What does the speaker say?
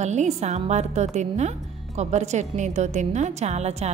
సాంబార్తో తిన్నా, కొబ్బరి చట్నీతో తిన్నా చాలా చాలా.